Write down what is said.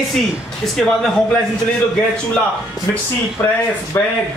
AC, इसके बाद में होम अप्लायंस चलिए तो गैस चूल्हा, mixie, press, bag.